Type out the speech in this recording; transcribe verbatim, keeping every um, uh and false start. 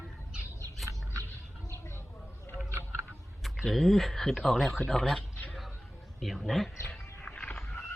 เออขึ้นออกแล้วขึ้นออกแล้ว เดี๋ยวนะ